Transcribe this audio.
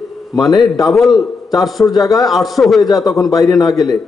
মানে ডাবল 400-র জায়গায় 800 হয়ে যায় তখন বাইরে না গেলে।